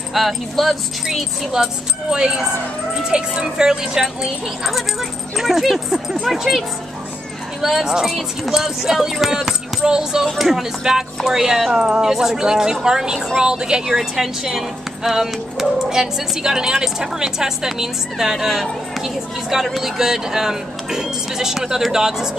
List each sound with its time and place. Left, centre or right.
0.1 s speech: centre
5.4 s speech: centre
7.6 s speech: centre
10.2 s speech: centre
11.8 s speech: centre
13.9 s speech: centre